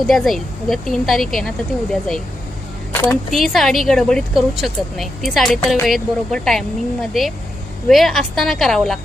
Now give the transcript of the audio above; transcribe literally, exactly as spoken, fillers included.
उद्या जाईल. उद्या तीन तारीख आहे ना, तर ती उद्या जाईल. पण ती साडी गडबडीत करूच शकत नाही. ती साडी तर वेळेत बरोबर टायमिंगमध्ये वेळ असताना करावं लागतं.